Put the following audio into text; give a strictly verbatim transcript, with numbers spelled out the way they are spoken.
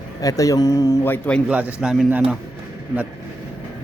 Ito yung white wine glasses namin na ano na.